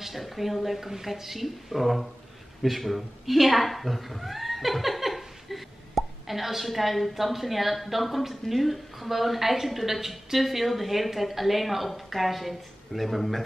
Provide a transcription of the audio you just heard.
Is het ook weer heel leuk om elkaar te zien. Oh, mis je me dan? Ja. En als we elkaar irritant vinden, ja, dan komt het nu gewoon eigenlijk doordat je te veel de hele tijd alleen maar op elkaar zit. Alleen maar met.